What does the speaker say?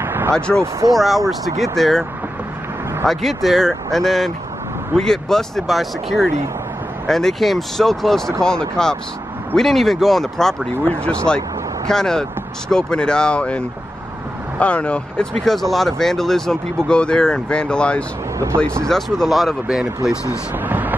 I drove 4 hours to get there. I get there and then we get busted by security, and they came so close to calling the cops. We didn't even go on the property. We were just like kind of scoping it out, and I don't know. It's because a lot of vandalism, people go there and vandalize the places. That's with a lot of abandoned places.